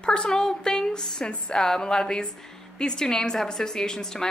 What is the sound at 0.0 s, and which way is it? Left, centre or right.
A woman's voice, centre.